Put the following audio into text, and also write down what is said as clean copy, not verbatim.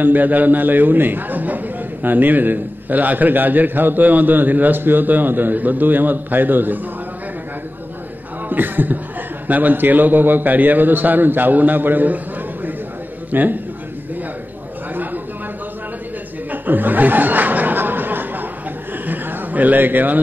બે દાડા ના લો એવું નહીં. હા, નિયમિત. એટલે આખરે ગાજર ખાવ તોય વાંધો નથી, રસ પીવો તોય વાંધો નથી, બધું એમાં ફાયદો છે. ના, પણ ચેલો કોઈ કાઢી આપે તો સારું, ચાવવું ના પડે બહુ. હે, એટલે કહેવાનું.